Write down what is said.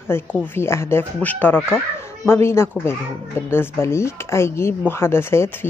هيكون في أهداف مشتركة ما بينك وبينهم. بالنسبة ليك هيجيب محادثات في.